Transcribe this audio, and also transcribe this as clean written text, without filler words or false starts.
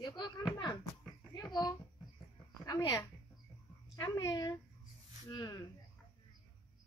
You go, come down. You go. Come here. Come here.